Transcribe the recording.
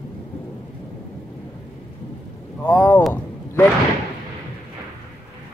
Oh, leck.